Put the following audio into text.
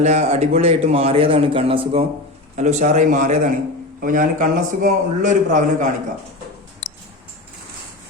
നല്ല അടിപൊളിയായിട്ട് മാറിയതാണ് കണ്ണസുഖം, നല്ല ഉഷാറായി മാറിയതാണ്. അപ്പോൾ ഞാൻ കണ്ണസുഖം ഉള്ളൊരു പ്രാവിനെ കാണിക്കാം.